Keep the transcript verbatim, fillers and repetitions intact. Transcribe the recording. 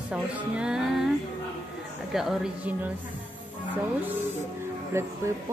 Sausnya ada original sauce, black pepper.